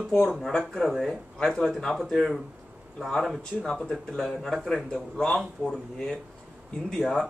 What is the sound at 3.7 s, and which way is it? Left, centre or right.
A man's voice, centre.